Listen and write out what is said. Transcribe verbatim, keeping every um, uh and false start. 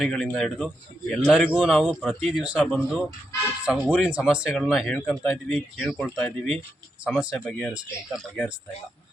ಗಳಿಂದ ಹಿಡಿದು ಎಲ್ಲರಿಗೂ ನಾವು ಪ್ರತಿ ದಿವಸ ಬಂದು ಸ ಊರಿನ ಸಮಸ್ಯೆಗಳನ್ನ ಹೇಳ್ಕೊತಾ ಇದ್ದೀವಿ, ಕೇಳ್ಕೊಳ್ತಾ ಇದ್ದೀವಿ. ಸಮಸ್ಯೆ ಬಗೆಹರಿಸ್ರಿ ಅಂತ ಬಗೆಹರಿಸ್ತಾ ಇಲ್ಲ.